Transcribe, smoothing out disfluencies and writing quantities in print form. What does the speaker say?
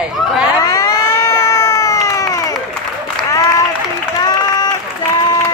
Hey! Happy birthday!